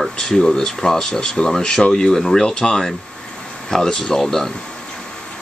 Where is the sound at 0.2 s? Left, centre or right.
Centre.